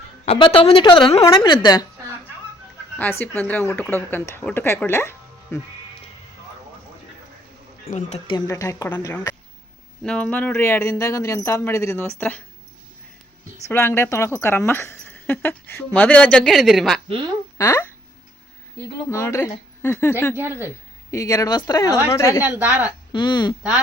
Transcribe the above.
ಹಬ್ಬ ತೊಗೊಂಬಂದಿಟ್ಟು ಹೋದ್ರ ಒಣ ಮೀನದ್ದ. ಆಸಿಫ್ ಬಂದ್ರೆ ಅವ್ನು ಊಟ ಕೊಡ್ಬೇಕಂತ. ಊಟಕ್ಕೆ ಹಾಕೊಡ್ಲೆ? ಹ್ಞೂ, ಒಂದು ತತ್ತಿ ಆಮ್ಲೆಟ್ ಹಾಕಿ ಕೊಡನ್ರಿ ಅವಂಗ. ನಮ್ಮಮ್ಮ ನೋಡ್ರಿ, 2 ದಿನದಾಗ ಅಂದ್ರೆ ಎಂತಾದ್ ಮಾಡಿದ್ರಿ ಇದು ವಸ್ತ್ರ. ಸುಳ ಅಂಗಡಿಯಾಗ ತೊಗೊಳಕ್ ಹೋಗಾರಮ್ಮ. ಮೊದಲು ಜಗ್ಗ ಹೇಳಿದಿರಿ ಮಾ. ಹಾಂ, ನೋಡ್ರಿ. ಈಗ ಎರಡು ವಸ್ತ್ರ ಹೇಳಿದ್ರು ನೋಡ್ರಿ ಈಗ. ದಾರ. ದಾರ.